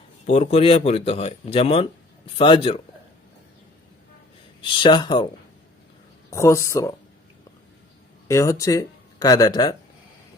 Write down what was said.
পর করিয়া পড়িতে হয়, যেমন ফাজর, শাহর, খসর। এ হচ্ছে কায়দাটা।